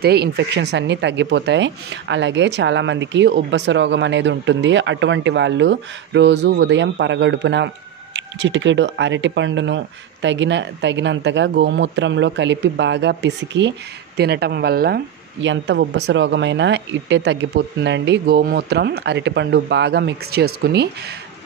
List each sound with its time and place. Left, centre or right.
0.0 s speech: right